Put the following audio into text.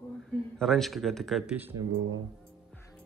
Раньше какая-то такая песня была.